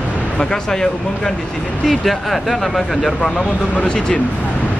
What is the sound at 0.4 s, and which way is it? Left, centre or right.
Speech, centre.